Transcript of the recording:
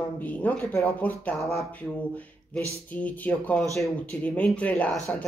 Bambino, che però portava più vestiti o cose utili, mentre la Santa